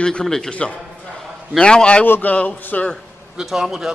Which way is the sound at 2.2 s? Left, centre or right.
Left.